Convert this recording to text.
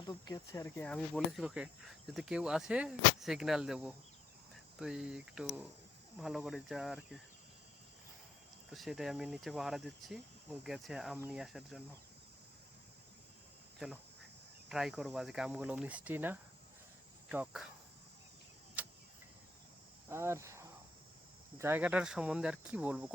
তো গেছে আর কি, আমি বলেছি ওকে যদি কেউ আসে সিগন্যাল দেবো, তুই একটু ভালো করে যা আর কি। তো সেটাই আমি নিচে পাহারা দিচ্ছি, ও গেছে আম নিয়ে আসার জন্য। চলো ট্রাই করবো আজকে আমগুলো মিষ্টি না টক। আর জায়গাটার সম্বন্ধে আর কি বলবো।